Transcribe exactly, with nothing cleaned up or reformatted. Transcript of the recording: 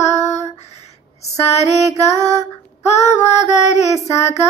सा रे गा प म ग रे सा ग।